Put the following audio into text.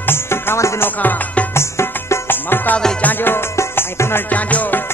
خاوند ڏنو کان ممتاز علي چانڊيو ۽ پنهل چانڊيو.